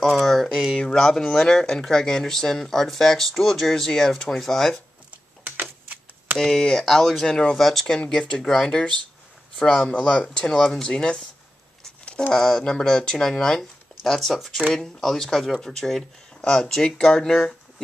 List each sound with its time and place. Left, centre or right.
0.2 s speech: centre
0.7 s speech: centre
5.6 s a sound: right
6.3 s speech: centre
7.5 s speech: centre
7.8 s speech: centre